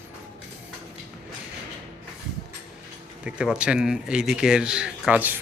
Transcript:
দেখতে পাচ্ছেন এই দিকের কাজ।